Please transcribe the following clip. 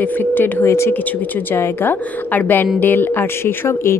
Affected হয়েছে কিছু কিছু জায়গা, আর ব্যান্ডেল আর সেই সব।